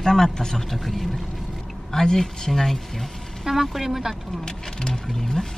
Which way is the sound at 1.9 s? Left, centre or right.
Centre.